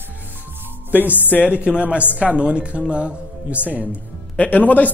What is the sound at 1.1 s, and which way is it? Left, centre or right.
Speech, left.